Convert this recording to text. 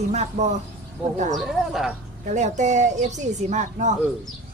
มักบ่ บ่ฮู้แล้วล่ะ ก็แล้วแต่ FC สิมักเนาะ เออ